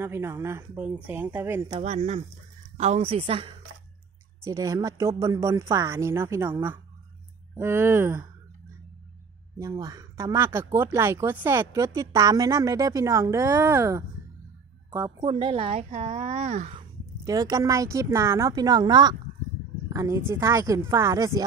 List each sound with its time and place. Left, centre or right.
0.0 s speech: centre
1.8 s speech: right; by 8.3 s centre
9.6 s speech: centre
17.3 s speech: centre